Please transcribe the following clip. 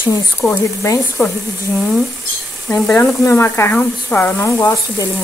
Escorrido, bem escorridinho. Lembrando que o meu macarrão, pessoal, eu não gosto dele.